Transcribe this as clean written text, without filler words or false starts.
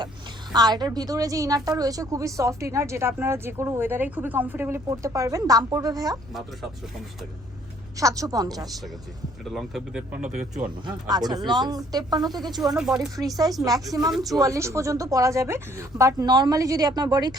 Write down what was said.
আর এটার ভিতরে যে ইনারটা রয়েছে খুবই সফট ইনার, যেটা আপনারা যে কোনো ওয়েদারেই খুবই কমফোর্টেবলি পরতে পারবেন। দাম পড়বে ভাইয়া? মাত্র 750 টাকা। 750। টাকা, জি। এটা লং থাকবে 53 থেকে 54, হ্যাঁ। আচ্ছা, লং 53 থেকে 54, body free size, maximum 44 পর্যন্ত পরা যাবে। বাট নর্মালি যদি আপনার বডি